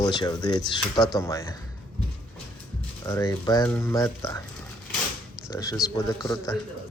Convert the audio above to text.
Получив, дивіться, що тато має. Ray-Ban Meta. Це щось буде круте.